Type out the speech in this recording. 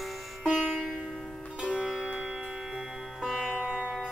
(no speech)